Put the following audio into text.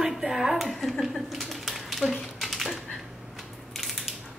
Like that. Look.